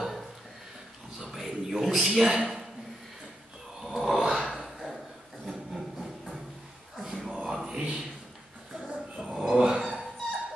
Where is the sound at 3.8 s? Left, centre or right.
Centre.